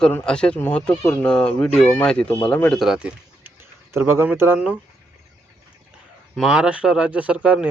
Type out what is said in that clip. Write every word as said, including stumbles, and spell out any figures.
करून असेच महत्त्वपूर्ण व्हिडिओ माहिती तुम्हाला मिळत राहतील. तर बघा मित्रांनो, महाराष्ट्र राज्य सरकारने.